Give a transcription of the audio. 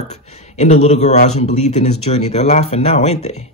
In the little garage and believed in his journey. They're laughing now, ain't they?